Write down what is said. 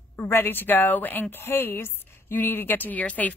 ready to go in case you need to get to your safe.